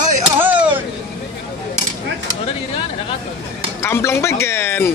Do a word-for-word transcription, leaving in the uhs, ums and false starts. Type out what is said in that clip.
Kampleng pegen.